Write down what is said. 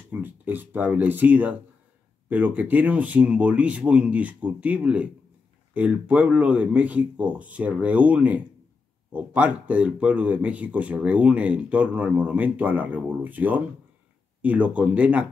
establecidas, pero que tiene un simbolismo indiscutible. El pueblo de México se reúne, o parte del pueblo de México se reúne en torno al monumento a la Revolución y lo condena.